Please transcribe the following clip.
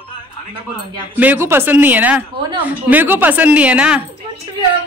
मैं बोलूंगी आपको। मेरे को पसंद नहीं है ना। हो ना। मेरे को पसंद नहीं है ना।